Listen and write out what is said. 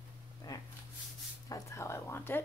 There. That's how I want it.